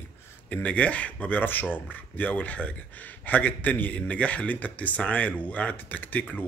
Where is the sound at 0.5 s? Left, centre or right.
Left.